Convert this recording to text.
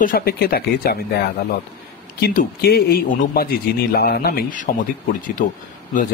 সাপেক্ষে তাকে জামিন দেয় আদালত। কিন্তু কে এই অনুপ মাঝি, যিনি লালা নামেই সমধিক পরিচিত?